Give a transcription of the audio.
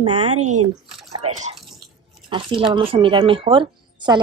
Madden. A ver, así la vamos a mirar mejor. Sale.